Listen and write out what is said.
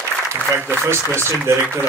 In fact, the first question director